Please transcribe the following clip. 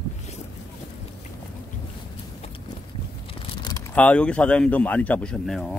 아, 여기 사장님도 많이 잡으셨네요.